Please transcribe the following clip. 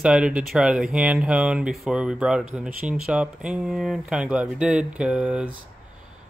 Decided to try the hand hone before we brought it to the machine shop, and kind of glad we did because